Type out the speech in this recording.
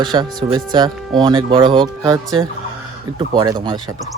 শুভেচ্ছা, ও অনেক বড় হোক। হচ্ছে একটু পরে তোমাদের সাথে।